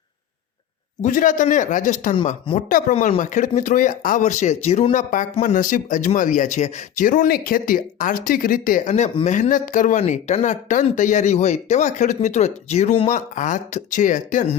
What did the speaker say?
ગુજરાત અને રાજસ્થાનમાં મોટા પ્રમાણમાં ખેડૂત મિત્રોએ આ વર્ષે જીરુના પાકમાં નસીબ અજમાવ્યા છે. જીરુની ખેતી આર્થિક રીતે અને મહેનત કરવાની ટનાટન તૈયારી હોય તેવા ખેડૂત મિત્રો જીરુમાં હાથ છે તે.